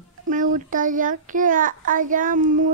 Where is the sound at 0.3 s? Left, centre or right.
Right.